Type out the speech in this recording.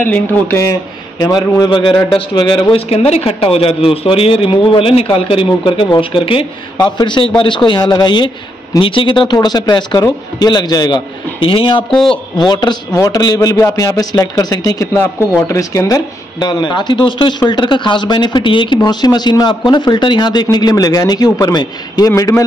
Lint होते हैं, हमारे रुए वगैरह, डस्ट वगैरह, वो इसके अंदर इकट्ठा हो जाता है दोस्तों। और ये रिमूवेबल है, निकाल कर रिमूव करके वॉश करके आप फिर से एक बार इसको यहाँ लगाइए, नीचे की तरफ थोड़ा सा प्रेस करो, ये लग जाएगा। यहीं आपको वाटर लेवल भी आप यहाँ पे सिलेक्ट कर सकते हैं, कितना आपको वाटर इसके अंदर डालना है। साथ ही दोस्तों इस फिल्टर का खास बेनिफिट ये है कि बहुत सी मशीन में आपको ना फिल्टर यहाँ देखने के लिए मिलेगा, यानी कि ऊपर में, ये मिड में।